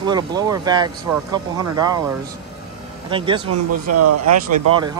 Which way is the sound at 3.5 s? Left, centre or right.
Right.